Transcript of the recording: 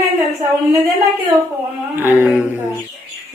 తెలుసా, ఉన్నదే నాకు ఇదో ఫోను.